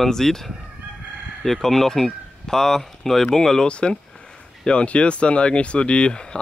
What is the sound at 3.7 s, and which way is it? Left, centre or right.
Speech, left.